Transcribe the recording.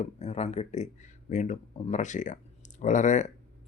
ഇഹ്റാം കെട്ടി വീണ്ടും ഉംറ ചെയ്യാം. വളരെ.